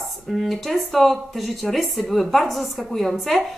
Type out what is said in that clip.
Często te życiorysy były bardzo zaskakujące.